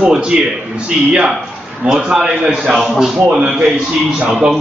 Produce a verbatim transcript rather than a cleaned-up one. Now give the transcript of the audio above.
破戒也是一样，摩擦了一个小琥珀呢，可以吸引小东。